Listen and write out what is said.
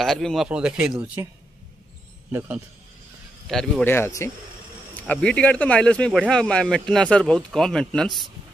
Tyre ବି ମୁଁ ଆପଣଙ୍କୁ ଦେଖେଇ ଦେଉଛି, ଦେଖନ୍ତୁ, ଟାୟାର ବି ବଢ଼ିଆ ଅଛି। ଆଉ ବିଟ୍ ଗାଡ଼ି ତ ମାଇଲେଜ୍ ବି ବଢ଼ିଆ, ମେଣ୍ଟେନାନ୍ସ ବହୁତ କମ୍ ମେଣ୍ଟେନାନ୍ସ।